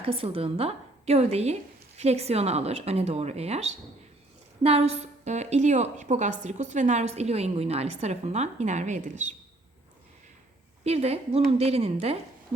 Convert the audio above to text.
Kasıldığında gövdeyi fleksiyona alır, öne doğru eğer. Nervus iliohypogastricus ve nervus ilioinguinalis tarafından inerve edilir. Bir de bunun derininde